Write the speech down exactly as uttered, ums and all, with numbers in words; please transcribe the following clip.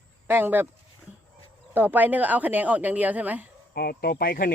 แต่งแบบต่อไปเนี่ยก็เอาแขนงออกอย่างเดียวใช่ไหม อ๋อต่อไปแข